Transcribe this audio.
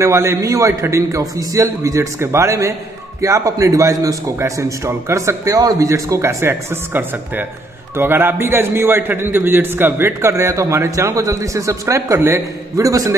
वाले MIUI 13 के official widgets के बारे में कि आप अपने डिवाइस में उसको कैसे इंस्टॉल कर सकते हैं और विजेट्स को कैसे एक्सेस कर सकते हैं। तो अगर आप भी गाइस MIUI 13 के विजेट्स का वेट कर रहे हैं तो हमारे चैनल को जल्दी से सब्सक्राइब कर ले। वीडियो पसंद।